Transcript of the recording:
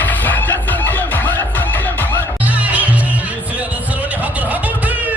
सर्वांनी हात वर, हात वरती.